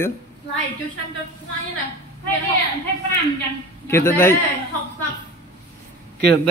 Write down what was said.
ថ្លៃចូលឆ្នាំចូលថ្លៃណា 25ចឹង គេទៅដេក 60 គេ។